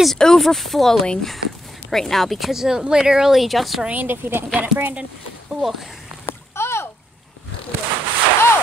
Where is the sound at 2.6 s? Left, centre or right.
Centre.